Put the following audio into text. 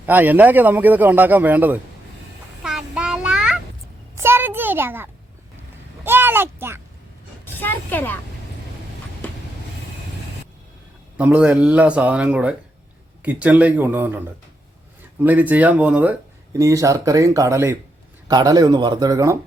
എന്നൊക്കെ നമുക്കിതൊക്കെ ഉണ്ടാക്കാൻ വേണ്ടത്? കടല, ചെറുജീരകം, ഏലക്ക, ശർക്കര. നമ്മളിത് എല്ലാ സാധനവും കൂടെ കിച്ചണിലേക്ക് കൊണ്ടുവന്നിട്ടുണ്ട്. നമ്മളിനി ചെയ്യാൻ പോകുന്നത് ഇനി ഈ ശർക്കരയും കടലയൊന്ന് വറുത്തെടുക്കണം.